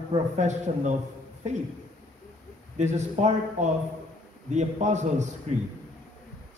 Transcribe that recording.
Profession of Faith. This is part of the Apostles' Creed.